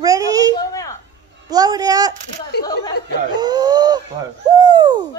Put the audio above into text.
Ready? Blow it out. Blow it out. Go. Blow. Woo.